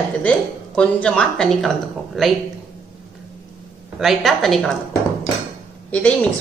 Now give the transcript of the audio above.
இருக்குது. கொஞ்சமாக தண்ணி கலந்துக்கும், லைட்டாக தண்ணி கலந்துக்கும். இதை மிக்ஸ்.